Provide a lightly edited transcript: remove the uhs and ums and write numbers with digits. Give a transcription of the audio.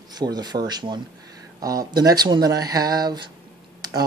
for the first one. The next one that I have.